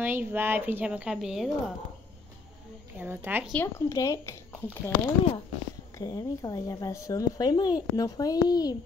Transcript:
Mãe vai pentear meu cabelo, ó. Ela tá aqui, ó, com creme, ó. Creme que ela já passou. Não foi, mãe? Não foi.